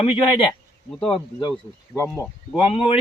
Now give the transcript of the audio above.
તમે જો હેડ્યા? હું તો જઉં છું ગામમાં. ગામમાં વળી.